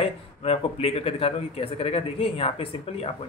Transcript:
मैं आपको प्ले करके दिखाता हूँ कि कैसे करेगा। देखिए यहाँ पे सिंपली आपको।